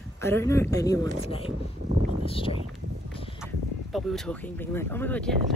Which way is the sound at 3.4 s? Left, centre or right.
Centre.